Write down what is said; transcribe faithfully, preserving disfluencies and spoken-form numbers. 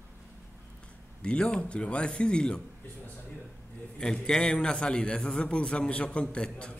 Dilo, tú lo vas a decir, dilo. Es una salida. El qué es una salida, eso se puede usar en muchos contextos.